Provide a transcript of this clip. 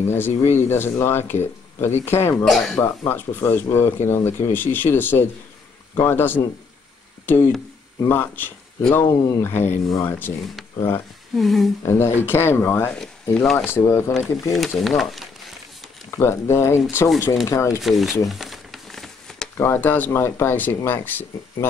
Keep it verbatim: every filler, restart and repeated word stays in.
As he really doesn't like it. But he can write, but much prefers working on the computer. She should have said, Guy doesn't do much long handwriting, right? Mm-hmm. And that he can write, he likes to work on a computer, not... But they talk to encourage people. Guy does make basic max,